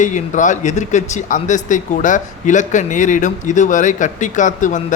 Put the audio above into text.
என்றால் எதிர்க்கட்சி அந்தஸ்தை கூட இழக்க நேரிடும். இதுவரை கட்டிக்காத்து வந்த.